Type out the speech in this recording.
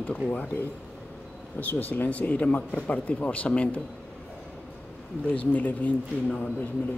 Rua de'it. Sua Exelénsia, ida mak preparativu orsamentu 2020 no 2021.